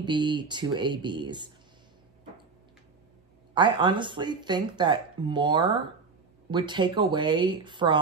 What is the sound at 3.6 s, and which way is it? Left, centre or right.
Speech, centre.